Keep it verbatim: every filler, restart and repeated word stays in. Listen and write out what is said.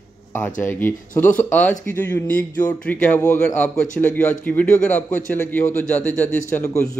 आ जाएगी। सो दोस्तों, आज की जो यूनिक जो ट्रिक है वो अगर आपको अच्छी लगी हो, आज की वीडियो अगर आपको अच्छी लगी हो तो जाते जाते इस चैनल को।